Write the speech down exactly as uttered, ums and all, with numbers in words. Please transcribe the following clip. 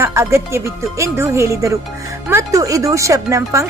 ಅಗತ್ಯವಿತ್ತು ಎಂದು ಹೇಳಿದರು. ಮತ್ತು ಇದು ಶಬ್ನಂ.